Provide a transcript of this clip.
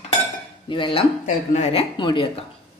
ഇനി വെള്ളം തിളക്കുന്ന വരെ മൂടി വെക്കാം.